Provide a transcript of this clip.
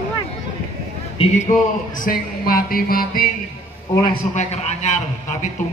Iki kok sing mati-mati oleh speaker anyar, tapi.